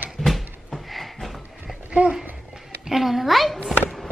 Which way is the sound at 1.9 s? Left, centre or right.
Right.